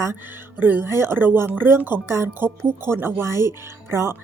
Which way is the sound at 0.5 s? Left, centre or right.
Right.